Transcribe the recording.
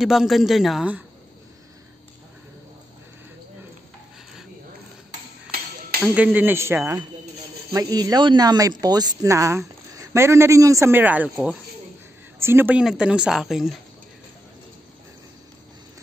Diba ang ganda na? Ang ganda na siya. May ilaw na, may post na. Mayroon na rin yung sa Meralco. Sino ba yung nagtanong sa akin?